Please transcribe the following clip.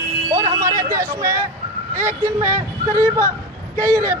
और हमारे देश में एक दिन में करीब कई रेप।